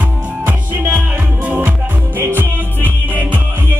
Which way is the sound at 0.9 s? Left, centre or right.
Right.